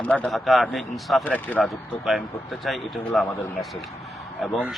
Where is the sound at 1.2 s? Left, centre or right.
Left.